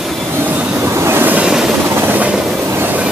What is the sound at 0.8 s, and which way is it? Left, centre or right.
Train, right.